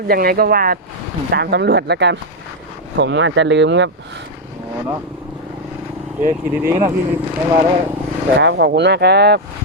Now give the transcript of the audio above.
ยังไงก็ว่าตามตำรวจแล้วกัน ผมอาจจะลืมครับ อ๋อเนาะ โอเคขี่ดีๆนะพี่ไม่มาแล้ว ครับ ขอบคุณมากครับ